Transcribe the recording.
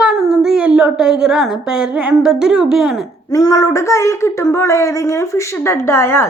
കാണുന്നത് yellow tiger ആണ്. പേരിന് 80 രൂപയാണ്. നിങ്ങളുടെ കയ്യിൽ കിട്ടുമ്പോൾ ഏതെങ്കിലും ഫിഷ് ഡെഡായാൽ.